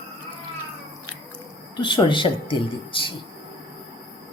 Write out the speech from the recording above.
একটু সরিষার তেল দিচ্ছি।